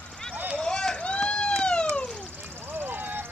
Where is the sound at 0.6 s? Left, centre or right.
Centre.